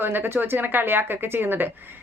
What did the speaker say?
എന്നൊക്കെ ചോദിച്ചിങ്ങനെ കളിയാക്കൊക്കെ ചെയ്യുന്നുണ്ട്.